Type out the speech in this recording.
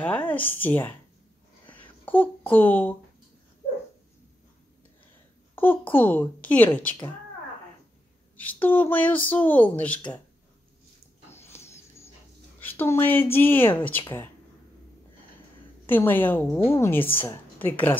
Счастья. Ку-ку. Ку-ку, Кирочка. Что, мое солнышко? Что, моя девочка? Ты моя умница, ты красавица.